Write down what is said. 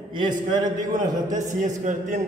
এ স্কোয়ারের দ্বিগুণের সাথে C square তিন।